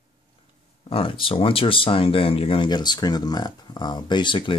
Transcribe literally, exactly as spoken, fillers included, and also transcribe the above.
Alright, so once you're signed in, you're going to get a screen of the map. Uh, basically,